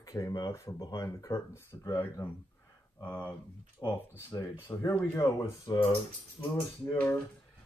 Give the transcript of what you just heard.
Came out from behind the curtains to drag them off the stage. So here we go with Louis Muir.